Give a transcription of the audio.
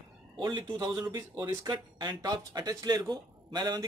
Only 2000 rupees. ஒரு skirt and tops அட்டாச்ல இருக்கும். மேலே வந்து.